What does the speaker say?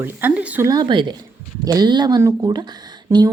ಅಂದರೆ ಸುಲಭ ಇದೆ ಎಲ್ಲವನ್ನು ಕೂಡ ನೀವು.